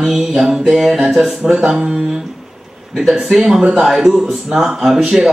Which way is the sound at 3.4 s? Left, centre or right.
Centre.